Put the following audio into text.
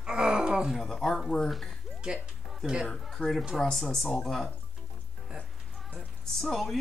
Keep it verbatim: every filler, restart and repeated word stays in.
You know, the artwork, Get, their get, creative process, all that. Uh, uh. So, you